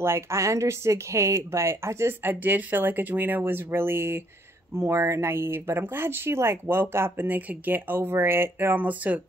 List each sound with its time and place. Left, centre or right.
0.0 s speech: right
2.2 s speech: right
4.7 s speech: right